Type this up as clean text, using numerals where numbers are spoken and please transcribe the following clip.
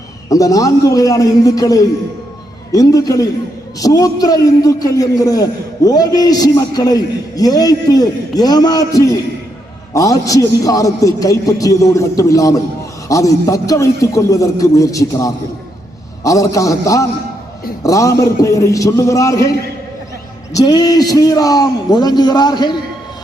அந்த 4 வகையான இந்துக்களில் சூத்திர இந்துக்கள் என்கிற ஓபிசி மக்களை ஏய்த்து ஏமாற்றி ஆட்சி அதிகாரத்தை கைப்பற்றியதோடு மட்டுமில்லாமல் அதை தக்க வைத்துக் கொள்வதற்கு முயற்சிக்கிறார்கள். அதற்காகத்தான் ராமர் பெயரை சொல்லுகிறார்கள், ஜெய் ஸ்ரீராம் முழங்குகிறார்கள்.